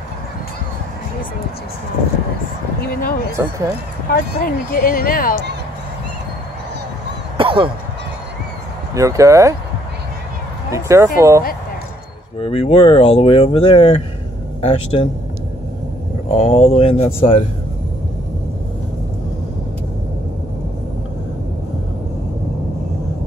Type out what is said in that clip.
He's a little too small for this, even though it's okay. Hard for him to get in and out. You okay? Be careful. Where we were, all the way over there, Ashton. We're all the way on that side.